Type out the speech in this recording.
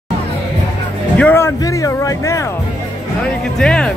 You're on video right now. Oh, you can dance.